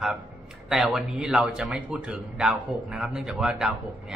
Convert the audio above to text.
ครับ แต่วันนี้เราจะไม่พูดถึงดาว6นะครับ เนื่องจากว่าดาว6เนี่ย